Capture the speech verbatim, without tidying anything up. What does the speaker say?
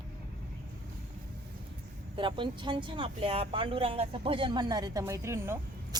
तर आपण छान छान आपल्या पांडुरंगाचं भजन म्हणणार आहे. तर मैत्रिणींनो.